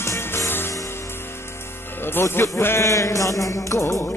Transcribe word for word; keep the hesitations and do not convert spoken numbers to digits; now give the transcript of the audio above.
Voglio bene ancora.